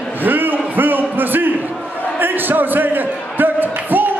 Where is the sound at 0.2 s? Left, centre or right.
Right.